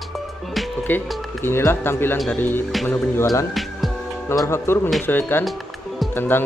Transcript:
Oke, beginilah tampilan dari menu penjualan. Nomor faktur menyesuaikan dan.